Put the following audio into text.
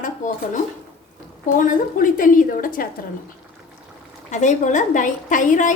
போகணும். போனதும் புளித்தண்ணி இதோட சேர்த்துறணும். அதே போல் தைராய்டு.